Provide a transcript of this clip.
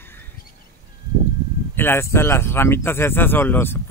Las ramitas esas o los